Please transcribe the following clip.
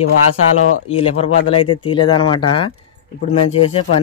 ఈ వాసాలు ఈ లిఫర్ బద్దలు అయితే తీయలేదనమాట. ఇప్పుడు మేము చేసే పని.